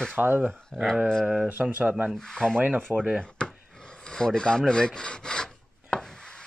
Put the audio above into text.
36, sådan så at man kommer ind og får det gamle væk.